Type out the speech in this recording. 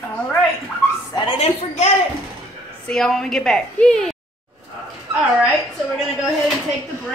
All right, set it and forget it. See y'all when we get back. Yeah. All right, so we're gonna go ahead and take the bread.